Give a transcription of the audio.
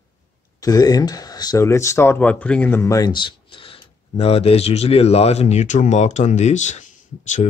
To the end. So let's start by putting in the mains. Now there's usually a live and neutral marked on these. So